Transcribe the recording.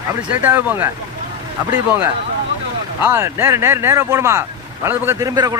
அப்படி ஸ்ட்ரைட்டாகவே போங்க, அப்படியே போங்க. நேர நேர நேராக போகணுமா? வலது பக்கம் திரும்பிடக்கூடாது.